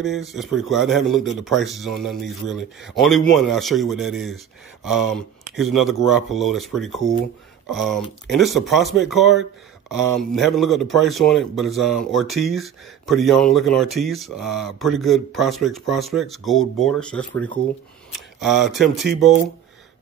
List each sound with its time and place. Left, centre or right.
0.0 s speech: centre